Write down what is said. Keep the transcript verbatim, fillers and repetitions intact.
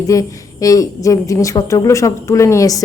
যে এই যে জিনিসপত্রগুলো সব তুলে নিয়ে এসছে।